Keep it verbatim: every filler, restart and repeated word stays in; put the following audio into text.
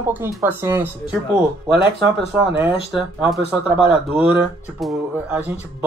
Um pouquinho de paciência. Exato. Tipo, o Alex é uma pessoa honesta, é uma pessoa trabalhadora. Tipo, a gente